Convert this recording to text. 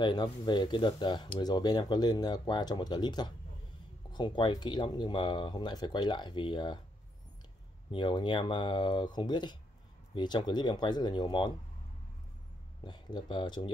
Đây nó về cái đợt vừa rồi bên em có lên qua cho một clip thôi, không quay kỹ lắm nhưng mà hôm nay phải quay lại vì nhiều anh em không biết ấy. Vì trong clip em quay rất là nhiều món. Này, lớp chống nhiễu.